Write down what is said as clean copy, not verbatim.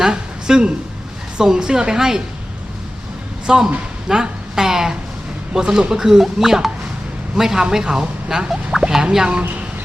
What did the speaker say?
นะซึ่งส่งเสื้อไปให้ ซ่อมนะ แต่บทสรุปก็คือเงียบ ไม่ทำให้เขานะ แถมยัง